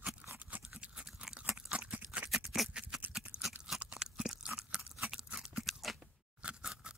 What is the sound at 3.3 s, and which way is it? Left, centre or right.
Crunch, right.